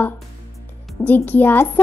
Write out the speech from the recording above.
जिज्ञासा।